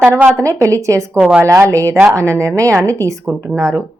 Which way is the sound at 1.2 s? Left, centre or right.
Centre.